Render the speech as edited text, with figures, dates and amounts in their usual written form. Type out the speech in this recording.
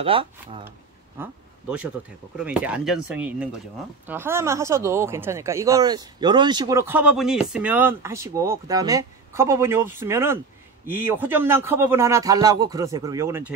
놓으셔도 되고, 그러면 이제 안전성이 있는 거죠. 하나만 하셔도 괜찮으니까 이걸 이런 식으로 커버분이 있으면 하시고, 그 다음에 커버분이 없으면은 이 호접란 커버분 하나 달라고 그러세요. 그럼 요거는